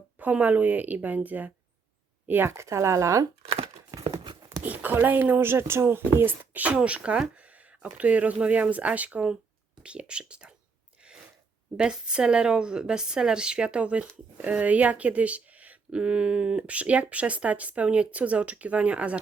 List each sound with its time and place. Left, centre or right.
0.2 s a woman's voice: right
2.2 s speech: right
2.6 s speech: right
4.6 s speech: right
5.4 s speech: right
11.8 s a woman's voice: centre
16.0 s speech: centre